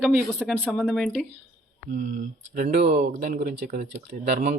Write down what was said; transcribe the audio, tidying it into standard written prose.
ఈ పుస్తకానికి సంబంధం ఏంటి? రెండు ఒకదాని గురించే కదా చెప్తే, ధర్మం.